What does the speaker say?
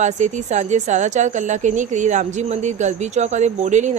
પાસેથી સાંજે 4:30 કલાકે નીકળી રામજી મંદિર, ગરબી ચોક અને બોડેલી.